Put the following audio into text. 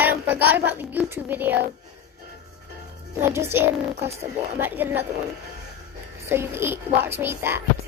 I forgot about the YouTube video. I just ate an Uncrustable. I might get another one. So you can watch me eat that.